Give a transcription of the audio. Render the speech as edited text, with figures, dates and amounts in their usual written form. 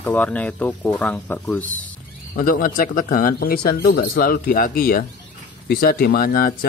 Keluarnya itu kurang bagus. Untuk ngecek tegangan pengisian itu nggak selalu di aki ya, bisa di mana aja.